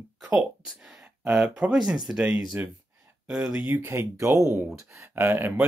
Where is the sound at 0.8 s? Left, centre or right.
Centre.